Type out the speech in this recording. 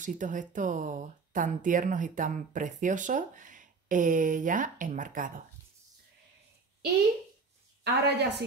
Ositos estos tan tiernos y tan preciosos, ya enmarcados. Y ahora ya sí.